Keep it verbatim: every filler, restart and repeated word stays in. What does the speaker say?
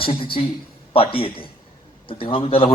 अशी तिची पाटी येते. तर तेव्हा मी त्याला.